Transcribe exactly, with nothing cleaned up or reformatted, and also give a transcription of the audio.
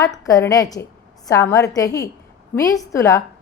करण्याचे सामर्थ्यही मीच तुला.